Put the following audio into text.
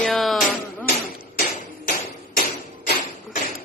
Ya.